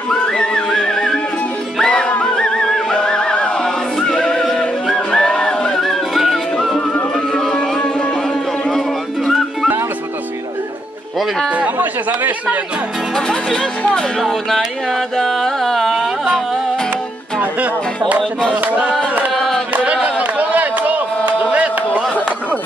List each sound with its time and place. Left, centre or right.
0.1 s music: centre
4.1 s music: centre
5.8 s music: centre
8.6 s a sound: centre
11.5 s speech: right
13.1 s speech: centre
15.8 s music: centre
17.4 s speech: right
19.3 s music: centre
19.7 s a sound: right